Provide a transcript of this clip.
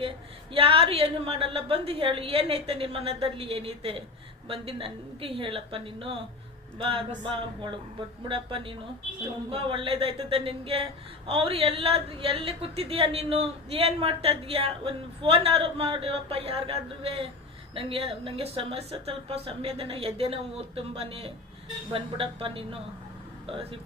ಯಾರು ಏನು ಮಾಡಲ್ಲ, ಬಂದು ಹೇಳು, ಏನೈತೆ ನಿನ್ನ ಮನದಲ್ಲಿ, ಏನೈತೆ ಬಂದು ನನಗೆ ಹೇಳಪ್ಪ ನೀನು. ಬಾ ಬಾ, ಒಳಗೆ ಬಿಟ್ಬಿಡಪ್ಪ ನೀನು, ತುಂಬ ಒಳ್ಳೇದಾಯ್ತದೆ ನಿನಗೆ. ಅವ್ರು ಎಲ್ಲ ಎಲ್ಲಿ ಕೂತಿದೀಯ ನೀನು, ಏನು ಮಾಡ್ತಾ ಇದೀಯಾ? ಒಂದು ಫೋನಾರು ಮಾಡುವಪ್ಪ ಯಾರಿಗಾದ್ರೂ. ನನಗೆ ಸಮಸ್ಯೆ ಸ್ವಲ್ಪ ಸಂವೇದನೆ, ಎದೆ ನೋವು ತುಂಬಾ, ಬಂದ್ಬಿಡಪ್ಪ ನೀನು.